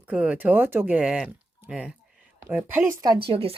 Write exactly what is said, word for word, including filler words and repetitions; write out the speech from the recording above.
그 저쪽에 예, 어, 팔레스타인 지역에.